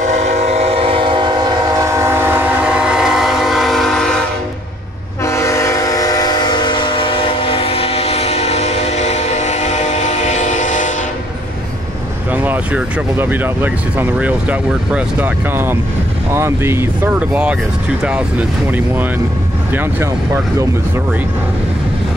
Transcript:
John Laws here at www.legaciesontherails.wordpress.com on the 3rd of August, 2021, downtown Parkville, Missouri.